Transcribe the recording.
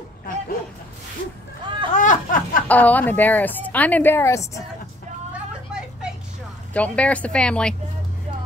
Oh, I'm embarrassed. I'm embarrassed. That was my fake shot. Don't embarrass the family.